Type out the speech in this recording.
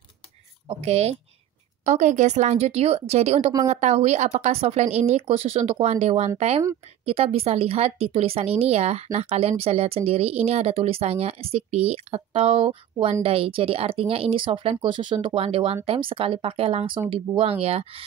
Oke. Oke guys, lanjut yuk. Jadi untuk mengetahui apakah softlens ini khusus untuk one day one time, kita bisa lihat di tulisan ini ya. Nah, kalian bisa lihat sendiri, ini ada tulisannya SIGP atau one day. Jadi artinya ini softlens khusus untuk one day one time, sekali pakai langsung dibuang ya.